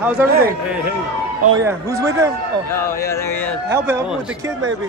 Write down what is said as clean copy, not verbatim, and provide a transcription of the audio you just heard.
How's everything? Hey, hey. Oh, yeah. Who's with him? Oh. Oh, yeah, there he is. Help him with the kid, maybe.